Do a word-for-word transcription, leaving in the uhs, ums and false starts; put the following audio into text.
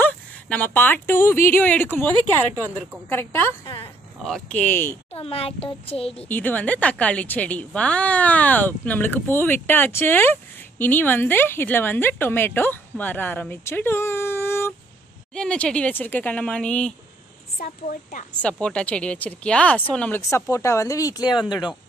நம்ம part two video எடுக்கும்போது carrot வந்திருக்கும், கரெக்டா? ஓகே. டொமேட்டோ செடி. இது வந்து தக்காளி செடி. வாவ், நம்மளுக்கு பூ விட்டாச்சு. இனி வந்து இதுல வந்து டொமேட்டோ வர ஆரம்பிச்சிடும். இது என்ன செடி வச்சிருக்க கண்ணம்மானி? சப்போட்டா. சப்போட்டா செடி வச்சிருக்கியா? ஸோ நம்மளுக்கு சப்போட்டா வந்து வீட்லயே வந்துடும்.